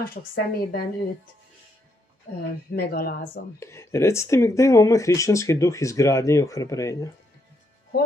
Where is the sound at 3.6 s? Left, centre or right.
Centre.